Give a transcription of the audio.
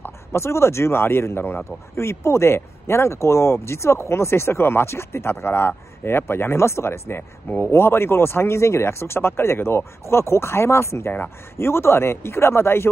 まあそういうことは十分あり得るんだろうなという一方で、いやなんかこの、実はここの政策は間違ってたから、やっぱやめますとかですね、もう大幅にこの参議院選挙で約束したばっかりだけど、ここはこう変えますみたいな、いうことはね、いくらまあ代表